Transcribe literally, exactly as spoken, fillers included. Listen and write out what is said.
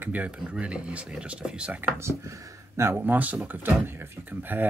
Can be opened really easily in just a few seconds. Now, what Masterlock have done here, if you compare